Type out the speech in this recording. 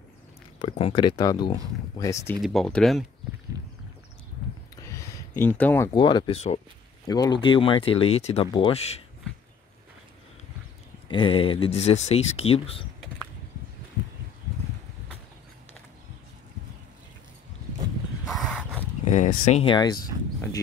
Foi concretado o restinho de baldrame. Então agora, pessoal, eu aluguei o martelete da Bosch, de 16 quilos. R$100 a